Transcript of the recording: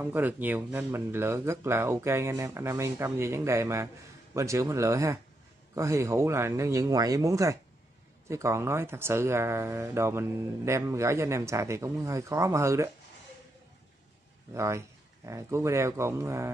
Không có được nhiều nên mình lựa rất là ok nha anh em. Anh em yên tâm về vấn đề mà bên xưởng mình lựa ha. Có hy hữu là nếu những ngoài ý muốn thôi, chứ còn nói thật sự là đồ mình đem gửi cho anh em xài thì cũng hơi khó mà hư đó. Rồi cuối video cũng.